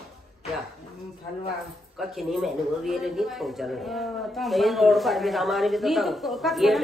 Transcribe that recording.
क्या? फलवा। कखी नहीं मैंने वो रेल नहीं तो चल रहा। तो ये रोड पर भी हमारे भी तो ये।